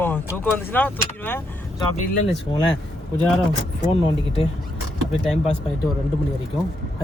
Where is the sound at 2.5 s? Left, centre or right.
Centre.